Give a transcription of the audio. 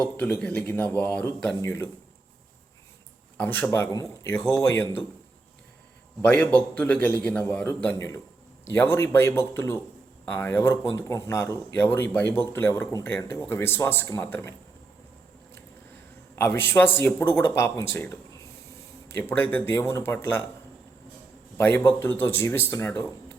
భక్తులు కలిగిన వారు ధన్యులు. అంశభాగము యెహోవాయందు భయభక్తులు కలిగిన వారు ధన్యులు. ఎవరి భయభక్తులు ఎవరు పొందుకుంటున్నారు? ఎవరు ఈ భయభక్తులు ఎవరికి ఉంటాయంటే ఒక విశ్వాసికి మాత్రమే. ఆ విశ్వాసి ఎప్పుడు కూడా పాపం చేయడు. ఎప్పుడైతే దేవుని పట్ల భయభక్తులతో జీవిస్తున్నాడో.